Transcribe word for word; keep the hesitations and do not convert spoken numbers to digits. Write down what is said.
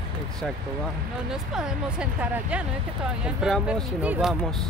Exacto, va. No nos podemos sentar allá, ¿no es que todavía no han Compramos y nos permitido? Vamos.